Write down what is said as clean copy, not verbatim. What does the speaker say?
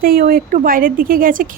তাই ও একটু বাইরের দিকে গেছে।